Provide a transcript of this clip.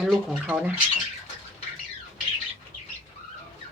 ลูกของเขานะ